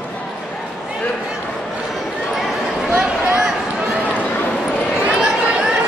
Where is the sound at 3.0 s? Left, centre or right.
Centre.